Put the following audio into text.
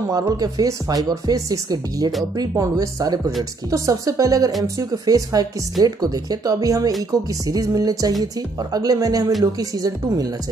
Marvel के phase 5 और phase 6 के डिलेड और प्रीपोन्ड हुए सारे प्रोजेक्ट्स की। तो सबसे पहले अगर एमसीयू के फेज 5 की स्लेट को देखें तो अभी हमें इको की सीरीज मिलनी चाहिए थी और अगले महीने हमें लोकी सीजन 2 मिलना चाहिए।